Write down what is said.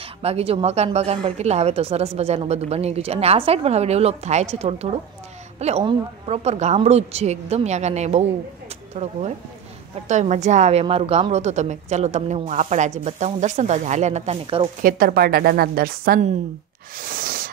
બાકી જો મકાન બકાન પણ કેટલા હવે તો સરસ મજાનું બધું બની ગયું છે. અને આ સાઈડ પણ હવે ડેવલપ થાય છે થોડું થોડું, એટલે ઓમ પ્રોપર ગામડું જ છે એકદમ. ત્યાં કને બહુ થોડોક હોય પણ તોય મજા આવે. અમારું ગામડું હતું. તમે ચાલો તમને હું આપણ આજે બતાવું દર્શન. તો આજે હાલ્યા નતા ને કરો ખેતરપાળ દાદાના દર્શન.